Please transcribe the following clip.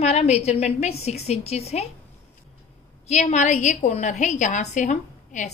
हमारा मेजरमेंट में 6 इंचेस है। ये हमारा ये कॉर्नर है, यहाँ से हम ऐसे।